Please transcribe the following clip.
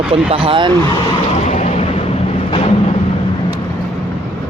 Puntahan.